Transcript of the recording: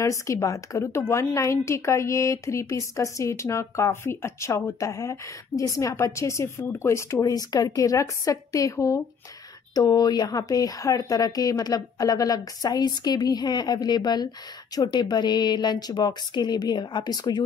की बात करूँ तो 190 का ये 3 पीस का सेट ना काफ़ी अच्छा होता है, जिसमें आप अच्छे से फूड को स्टोरेज करके रख सकते हो। तो यहाँ पे हर तरह के मतलब अलग अलग साइज़ के भी हैं अवेलेबल, छोटे बड़े लंच बॉक्स के लिए भी आप इसको यूज।